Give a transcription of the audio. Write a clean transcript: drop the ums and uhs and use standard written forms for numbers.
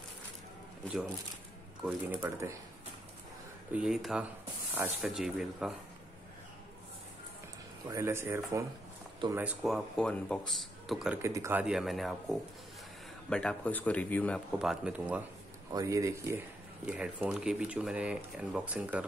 जो हम कोई भी नहीं पढ़ते। तो यही था आज का JBL का वायरलेस एयरफोन। तो मैं इसको आपको अनबॉक्स तो करके दिखा दिया मैंने आपको, बट आपको इसको रिव्यू मैं आपको बाद में दूंगा। और ये देखिए, ये हेडफोन के भी जो मैंने अनबॉक्सिंग कर।